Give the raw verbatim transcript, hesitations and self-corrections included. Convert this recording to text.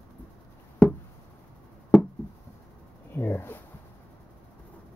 Here.